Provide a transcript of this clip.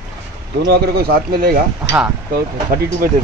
दोनों अगर कोई साथ में लेगा तो 32 में दे।